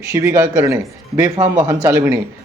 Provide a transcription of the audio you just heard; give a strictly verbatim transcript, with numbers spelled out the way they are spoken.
शिवीगाळ करणे, बेफाम वाहन चालविणे.